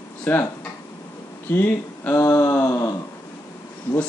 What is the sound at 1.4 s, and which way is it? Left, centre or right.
Speech, left.